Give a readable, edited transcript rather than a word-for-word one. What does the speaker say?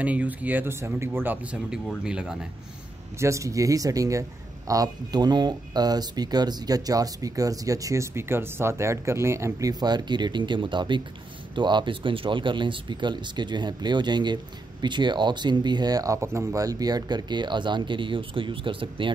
मैंने यूज़ किया है तो 70 वोल्ट आपने 70 वोल्ट में ही लगाना है। जस्ट यही सेटिंग है। आप दोनों स्पीकर्स या 4 स्पीकर्स या 6 स्पीकर्स साथ ऐड कर लें एम्पलीफायर की रेटिंग के मुताबिक, तो आप इसको इंस्टॉल कर लें। स्पीकर इसके जो हैं प्ले हो जाएंगे। पीछे ऑक्स इन भी है, आप अपना मोबाइल भी ऐड करके अज़ान के लिए उसको यूज़ कर सकते हैं।